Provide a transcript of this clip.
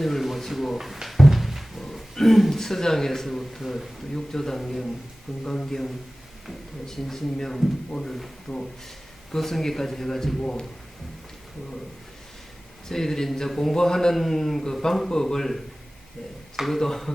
스님을 모시고 서장에서부터 또 육조단경, 금강경, 또 신심명, 오늘 또 도성기까지 해가지고 저희들이 이제 공부하는 그 방법을 적어도.